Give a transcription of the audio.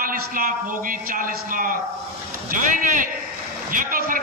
40 लाख होगी, 40 लाख जाएंगे। या तो।